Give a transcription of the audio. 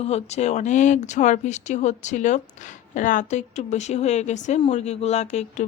হচ্ছে অনেক ঝড় বৃষ্টি হচ্ছিল, রাতও একটু বেশি হয়ে গেছে, মুরগিগুলাকে একটু।